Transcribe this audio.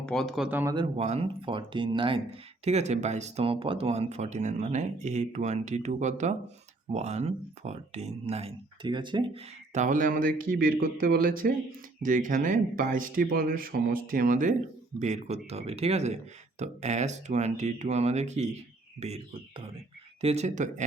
পদ কত আমাদের? 149, ঠিক আছে? 22তম পদ 149, মানে A22 কত? 149, ঠিক আছে? তাহলে আমাদের কি বের করতে বলেছে? যে এখানে 22টি পদের সমষ্টি আমাদের বের করতে হবে, ঠিক আছে? তো S22 আমাদের কি বের করতে হবে, ঠিক আছে? তো।